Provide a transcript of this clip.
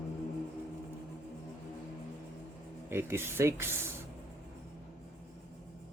86.